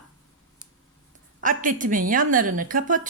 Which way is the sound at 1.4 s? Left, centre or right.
Right.